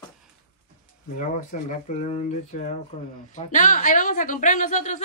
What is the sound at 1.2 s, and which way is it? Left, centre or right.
A woman's voice, left.